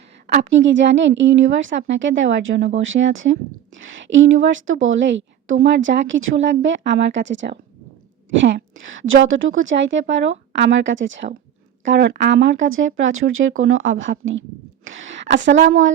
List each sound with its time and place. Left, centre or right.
0.3 s speech: right